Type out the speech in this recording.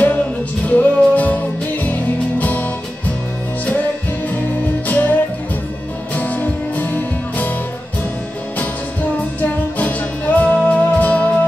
Tell 'em that you love me. Jackie, Jackie, Just don't tell 'em that you love.